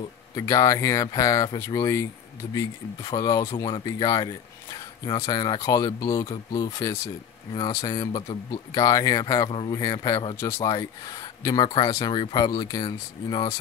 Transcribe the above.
The God hand path is really to be for those who want to be guided. You know what I'm saying? I call it blue because blue fits it. You know what I'm saying? But the God hand path and the root hand path are just like Democrats and Republicans. You know what I'm